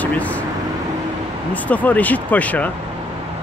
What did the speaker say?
Mustafa Reşit Paşa.